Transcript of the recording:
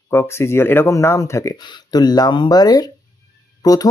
কক্সিজিয়াল, এরকম নাম থাকে। তো লাম্বারের প্রথম